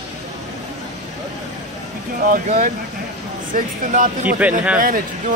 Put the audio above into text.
All good. 6-0. Keep it in advantage. You're doing